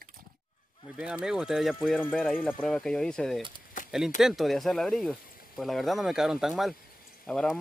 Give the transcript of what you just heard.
Muy bien, amigos, ustedes ya pudieron ver ahí la prueba que yo hice de el intento de hacer ladrillos. Pues la verdad no me quedaron tan mal. Ahora vamos.